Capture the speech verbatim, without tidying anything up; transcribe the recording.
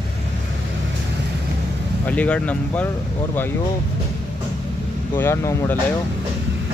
Aligarh number और भाइयों दो हज़ार नौ मॉडल है यो।